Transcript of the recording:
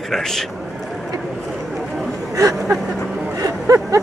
Краще.